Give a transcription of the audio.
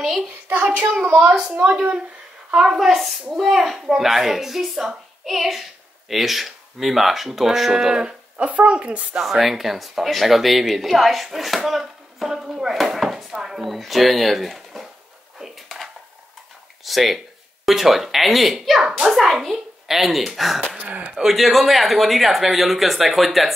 De ha csinálom azt, nagyon hard lesz leragasztani vissza. És? És mi más? Utolsó dolog. A Frankenstein. Frankenstein. És, meg a DVD. Ja, és van a Blu-ray Frankenstein. Gyönyörű. Szép. Úgyhogy ennyi? Ja, az ennyi. Ennyi. Ugye gondoljátok, hogy írjátok meg, hogy a Lucasnek hogy tetszett.